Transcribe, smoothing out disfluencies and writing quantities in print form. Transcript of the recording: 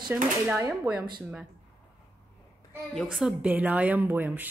Saçlarımı Ela'ya mı boyamışım ben? Evet. Yoksa belaya mı boyamışım?